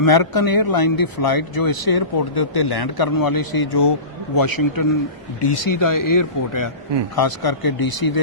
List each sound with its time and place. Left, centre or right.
0.0 s speech: left